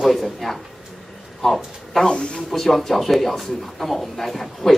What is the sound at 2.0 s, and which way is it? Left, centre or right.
Speech, left.